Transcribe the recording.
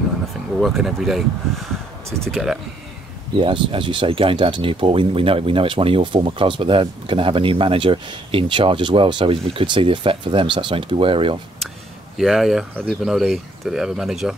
And I think we're working every day to get that. Yeah, as you say, going down to Newport, we know it's one of your former clubs, but they're going to have a new manager in charge as well, so we could see the effect for them, so that's something to be wary of. Yeah. I didn't even know they have a manager.